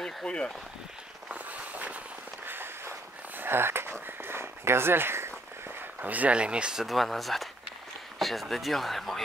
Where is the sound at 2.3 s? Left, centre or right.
Right.